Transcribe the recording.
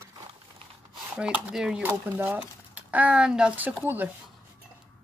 Right there, you open that, and that's the cooler.